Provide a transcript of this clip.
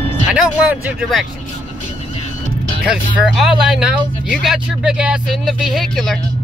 I don't want your directions. Because for all I know, you got your big ass in the vehicular.